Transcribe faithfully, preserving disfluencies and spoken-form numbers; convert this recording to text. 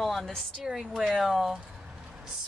On the steering wheel.